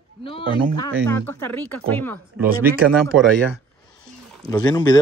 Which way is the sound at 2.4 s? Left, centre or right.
Right.